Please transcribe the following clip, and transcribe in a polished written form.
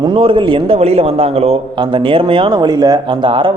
முன்னோர்கள் எந்த வழியில் வந்தாங்களோ அந்த நேர்மையான வழியில் அந்த அற